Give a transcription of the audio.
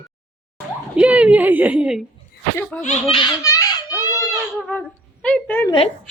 યે યે યે યે ભાગો ભાગો ભાગો ભાગો ભાગો.